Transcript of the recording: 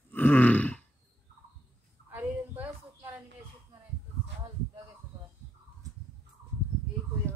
আর এরকম করে সুত মারানি মেয়ে, সুত মারানি তো সল গেছে। এই করে।